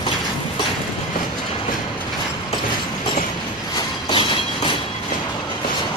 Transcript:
(no speech)